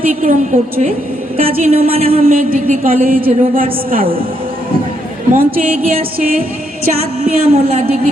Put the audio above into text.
অতিক্রম করছে Kazi Noman Ahmed degree college rover scout. মঞ্চে এগিয়ে আসছে চাঁদ মিয়া মোল্লা ডিগ্রি।